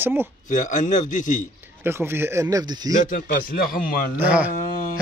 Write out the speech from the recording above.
سموه؟ فيها un 9 DTI. لكم فيها un 9 DTI. لا تنقص لا حمان لا.